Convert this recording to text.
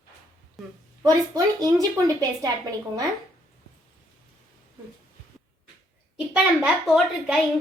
ஒரு ஸ்பூன் இஞ்சி பூண்டு பேஸ்ட் ஆட் பண்ணிக்கோங்க. இப்போ நம்ம போட்டிருக்க இஞ்சி